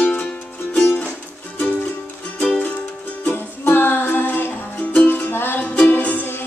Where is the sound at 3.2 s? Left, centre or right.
Left.